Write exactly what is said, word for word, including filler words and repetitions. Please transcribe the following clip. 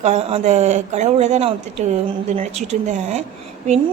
க அந்த கடவுளை தான் நான் வந்துட்டு வந்து நினச்சிட்டு இருந்தேன். விண்.